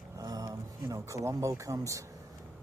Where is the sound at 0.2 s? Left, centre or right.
Right.